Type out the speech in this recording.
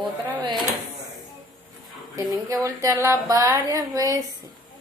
Otra vez. Tienen que voltearla varias veces.